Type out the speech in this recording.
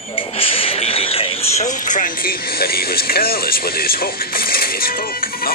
He became so cranky that he was careless with his hook. His hook, not